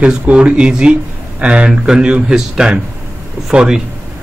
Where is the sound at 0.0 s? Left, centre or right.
Centre.